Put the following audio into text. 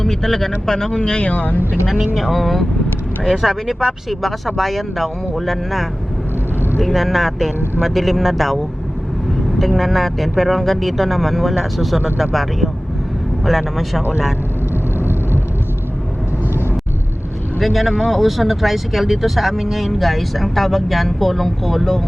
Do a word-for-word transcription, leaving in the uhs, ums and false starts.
Dumi talaga ng panahon ngayon. Tingnan ninyo, oh. Kaya sabi ni Papsi, baka sa bayan daw umuulan na. Tingnan natin. Madilim na daw. Tingnan natin. Pero hanggang dito naman wala. Susunod na baryo. Wala naman siyang ulan. Ganyan ang mga uso na tricycle dito sa amin ngayon, guys. Ang tawag dyan, kolong-kolong.